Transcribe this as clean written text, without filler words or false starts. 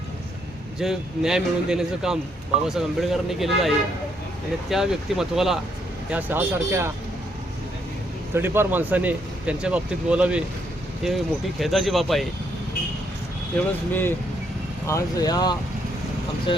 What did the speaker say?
जे न्याय मिळवून देण्याचं काम बाबासाहेब आंबेडकरांनी केलेलं आहे आणि त्या व्यक्तिमत्वाला या सहासारख्या तडीपार माणसाने त्यांच्या बाबतीत बोलावे हे मोठी खेदाची बाब आहे. तेवढंच मी आज या आमच्या.